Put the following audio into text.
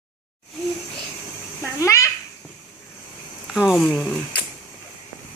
Mama.